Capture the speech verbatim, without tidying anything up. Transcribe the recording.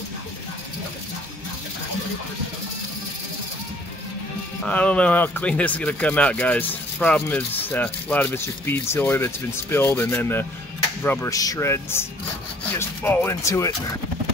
I don't know how clean this is gonna come out, guys. Problem is uh, a lot of it's just bead sealer that's been spilled, and then the rubber shreds just fall into it.